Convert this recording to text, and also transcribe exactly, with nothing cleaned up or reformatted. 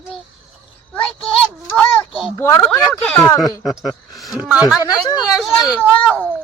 বড় কেক খেতে হবে, মামা কেক নিয়ে আসবে।